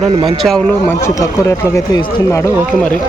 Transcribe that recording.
మంచి ఆవులు మంచి తక్కువ రేట్లకైతే ఇస్తున్నాడు. ఓకే మరి.